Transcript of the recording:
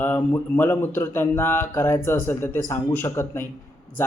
मलमूत्र त्यांना करायचं असेल तर ते सांगू शकत नाही.